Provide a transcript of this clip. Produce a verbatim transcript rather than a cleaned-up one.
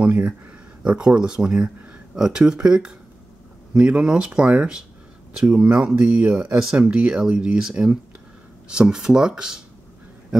One here, or cordless one here, a toothpick, needle nose pliers to mount the uh, S M D L E Ds in, some flux, and